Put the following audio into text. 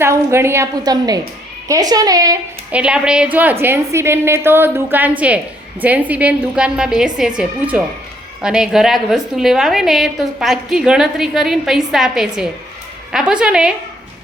હું ગણી આપું તમને, કહેશો ને? એટલે આપણે જો જેન્સીબેનને તો દુકાન છે, જેન્સીબેન દુકાનમાં બેસે છે, પૂછો. અને ઘરાક વસ્તુ લેવા આવે ને તો પાક્કી ગણતરી કરીને પૈસા આપે છે. આપો છો ને?